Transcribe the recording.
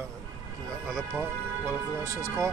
The other part, whatever that shit's called.